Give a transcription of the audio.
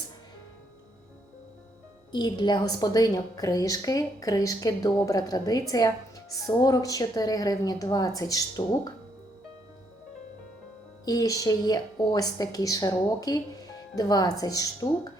І для господиньок кришки, кришки "Добра традиція", 44 гривні 20 штук. І ще є ось такі широкі, 20 штук.